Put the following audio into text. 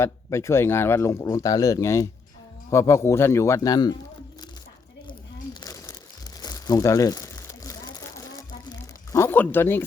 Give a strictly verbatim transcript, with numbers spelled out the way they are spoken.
วัดไปช่วยงานวัดหลวงหลวงตาเลิศไง เพราะพ่อครูท่านอยู่วัดนั้น แล้ววันที่ยี่สิบสามจะได้เห็นท่าน หลวงตาเลิศ ไปถือว่าเจ้าอาวาสวัดเนี้ย อ๋อคนตอนนี้